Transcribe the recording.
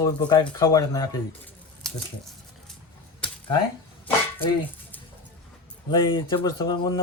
काय खाऊ वाटत नाही आपल्याला तसलं. काय ऐ, लय चबर चबर बोल.